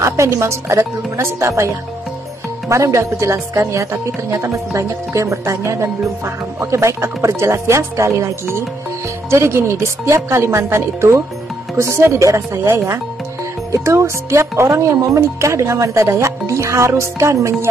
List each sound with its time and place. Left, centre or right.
0.0 s speech: right
2.7 s speech: right